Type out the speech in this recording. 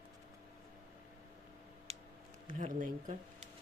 Гарненька.